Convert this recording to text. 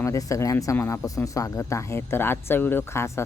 मध्ये सगळ्यांचं मनापासून स्वागत आहे. तर आजचा व्हिडिओ खास.